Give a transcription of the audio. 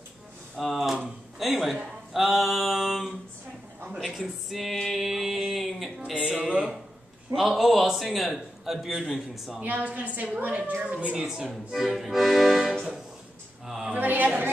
Anyway, I can sing a solo. I'll sing a beer drinking song. Yeah, I was going to say we want a German song. We need some beer drinking songs. Everybody have a drink?